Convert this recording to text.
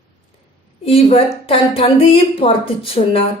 இவர் தன் தந்தையை பார்த்து சொன்னார்.